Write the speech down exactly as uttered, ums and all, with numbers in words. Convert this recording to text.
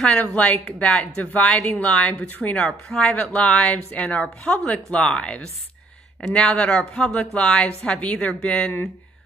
Kind of like that dividing line between our private lives and our public lives. And now that our public lives have either been